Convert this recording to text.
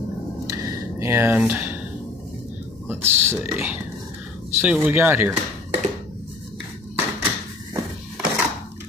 And let's see what we got here.